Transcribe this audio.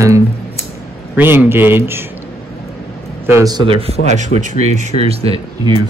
And re-engage those so they're flush, which reassures that you